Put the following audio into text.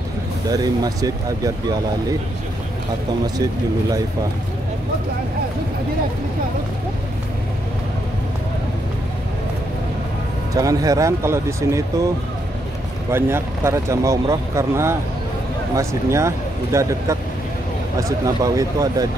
Dari Masjid Abyar Bilali atau Masjid Dzulhulaifah. Jangan heran kalau di sini itu banyak para jamaah umroh karena masjidnya udah dekat. Masjid Nabawi itu ada.